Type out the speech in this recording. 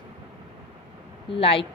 Like.